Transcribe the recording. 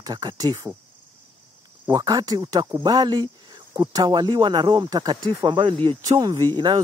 Mtakatifu. Wakati utakubali kutawaliwa na Roho Mtakatifu ambayo ndiyo chumvi inayo.